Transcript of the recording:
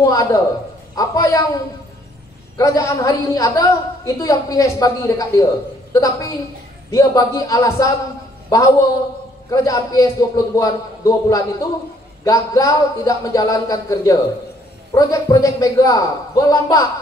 Ada. Apa yang kerajaan hari ini ada, itu yang PH bagi dekat dia. Tetapi dia bagi alasan bahawa kerajaan PH 22 bulan itu gagal tidak menjalankan kerja. Projek-projek mega berlambak.